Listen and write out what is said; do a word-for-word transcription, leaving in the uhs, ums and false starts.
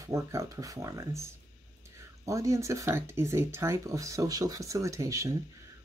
Workout performance. Audience effect is a type of social facilitation.